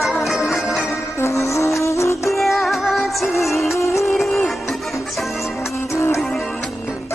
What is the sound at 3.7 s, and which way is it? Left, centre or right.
Music, left.